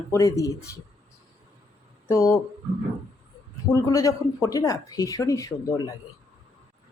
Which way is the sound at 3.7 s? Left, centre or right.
Centre.